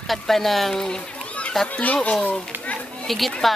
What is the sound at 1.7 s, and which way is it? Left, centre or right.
Speech, left.